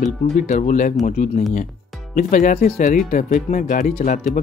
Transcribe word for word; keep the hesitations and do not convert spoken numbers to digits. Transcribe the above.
बिल्कुल भी turbo lag मौजूद नहीं है। इस वजह से शहरी ट्रैफिक में गाड़ी चलाते वक्त।